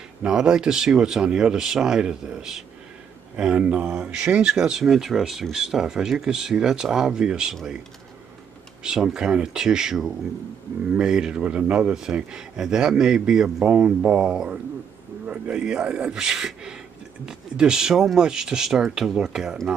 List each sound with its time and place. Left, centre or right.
0.2 s speech: centre
8.8 s speech: centre